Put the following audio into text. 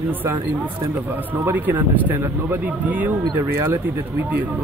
Instead of us. Nobody can understand that. Nobody deal with the reality that we deal.